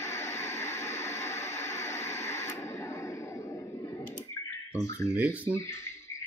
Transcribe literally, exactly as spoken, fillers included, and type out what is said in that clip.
Dann zum nächsten.